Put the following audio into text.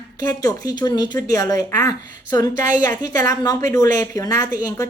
แค่จบที่ชุดนี้ชุดเดียวเลยอ่ะสนใจอยากที่จะรับน้องไปดูแลผิวหน้าตัวเองก็